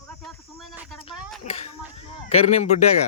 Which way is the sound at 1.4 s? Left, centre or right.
Centre.